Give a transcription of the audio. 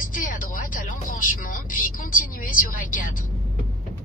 Restez à droite à l'embranchement, puis continuez sur A4.